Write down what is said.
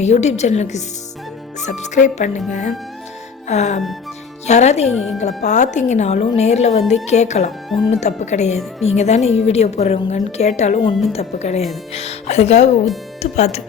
YouTube சேனலுக்கு subscribe பண்ணுங்கள். யாராவது எங்களை பார்த்தீங்கனாலும் நேரில் வந்து கேட்கலாம், ஒன்றும் தப்பு கிடையாது. நீங்கள் தானே வீடியோ போடுறவங்கன்னு கேட்டாலும் ஒன்றும் தப்பு கிடையாது. அதுக்காக உத்து பார்த்து.